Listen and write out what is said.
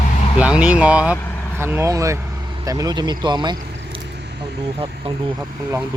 หลังนี้งอครับ คันงงเลย แต่ไม่รู้จะมีตัวไหม ต้องดูครับ ต้องดูครับ ต้องลองดู